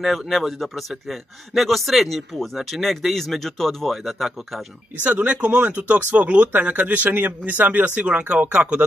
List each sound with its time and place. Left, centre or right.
0.3 s a man's voice: centre
5.0 s speech: right